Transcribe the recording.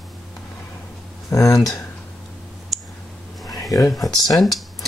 And there you go, that's sent.